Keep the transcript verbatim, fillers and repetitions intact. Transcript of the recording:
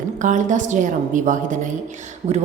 Kalidas Jayaram വിവാഹിതനായി. Guruvayur.